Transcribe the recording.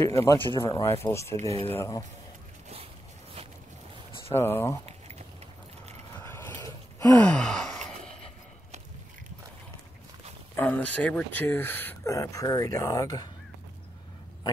Shooting a bunch of different rifles today, though. So, on the Saburtooth Prairie Dog, I